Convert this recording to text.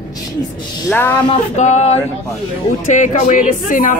Jesus. Lamb of God, who take away the sin of